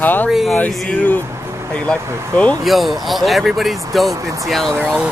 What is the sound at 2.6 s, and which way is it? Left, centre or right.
Speech, centre.